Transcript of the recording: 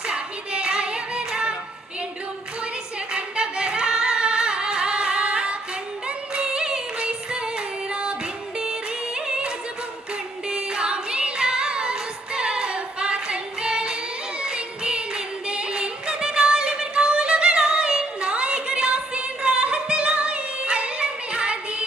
ഷാഹിദയായവരാ, വീണ്ടും പുരുഷ കണ്ടവരാ. കണ്ടെന്നേ മൈസറ ബിണ്ടേറെ അജബും കൊണ്ട്. കാമില മുസ്തഫ തങ്ങളിൽ തിങ്ങി നിന്റെ. നിന്നതിനാൽ ഇവർ കൗലുകളായി നായകർ യാസീൻ റാഹത്തിലായി. അല്ലമേ.